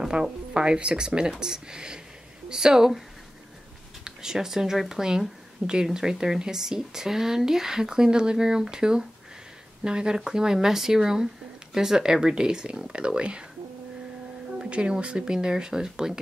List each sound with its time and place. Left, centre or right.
0.0 s speech: centre
4.0 s speech: centre
14.6 s speech: centre